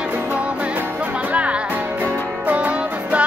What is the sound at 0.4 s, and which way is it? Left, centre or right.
Music, centre.